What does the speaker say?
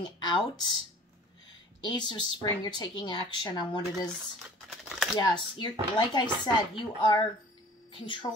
Out. Ace of Spring, you're taking action on what it is. Yes, you're, like I said, you are controlling.